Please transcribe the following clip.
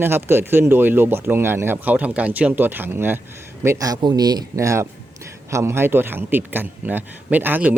นะครับเกิดขึ้นโดย robot โรงงานนะครับเขาทำการเชื่อมตัวถังนะเม็ดอาร์คพวกนี้นะครับ ทำให้ตัวถังติดกันนะเม็ดอาร์คหรือ